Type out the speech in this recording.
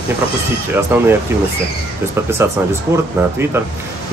Не пропустить основные активности, то есть подписаться на Discord, на Twitter.